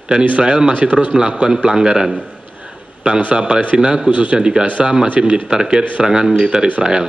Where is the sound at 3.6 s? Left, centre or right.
Right.